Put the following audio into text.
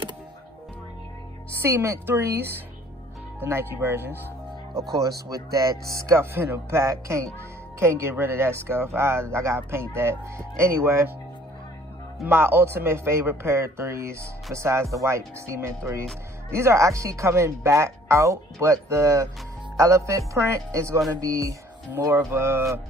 Cement threes, the Nike versions. Of course, with that scuff in the back, can't get rid of that scuff. I gotta paint that. Anyway, my ultimate favorite pair of threes, besides the white cement threes. These are actually coming back out, but the elephant print is gonna be more of a